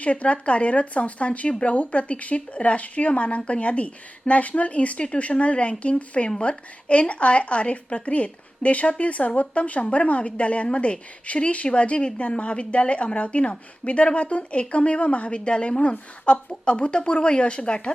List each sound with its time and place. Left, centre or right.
0.0 s a woman's voice: left